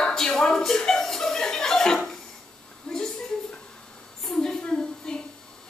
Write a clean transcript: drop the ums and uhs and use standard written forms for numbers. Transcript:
Do you want? We're just looking for some different things.